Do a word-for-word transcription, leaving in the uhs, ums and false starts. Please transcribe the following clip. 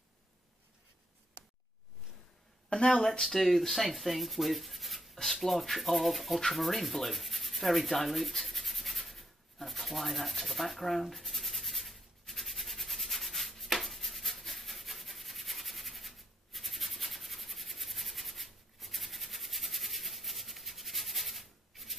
And now let's do the same thing with a splodge of ultramarine blue, very dilute, and apply that to the background.